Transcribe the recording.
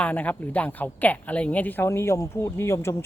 นะครับ หรือด่างเขาแกะอะไรอย่างเงี้ยที่เขานิยมพูดนิยมชม